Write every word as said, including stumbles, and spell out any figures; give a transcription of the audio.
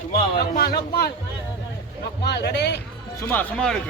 Lokmal, Lokmal. Lokmal, ready? சும்மா சும்மா இருக்கு.